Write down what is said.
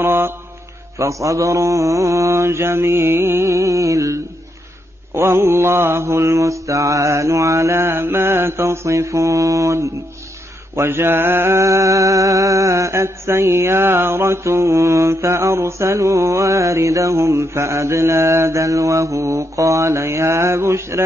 فصبر جميل والله المستعان على ما تصفون. وجاءت سيارة فأرسلوا واردهم فأدلى دلوه قال يا بشرى.